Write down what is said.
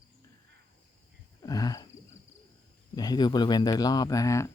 เดี๋ยวให้ดูบริเวณโดยรอบนะฮะ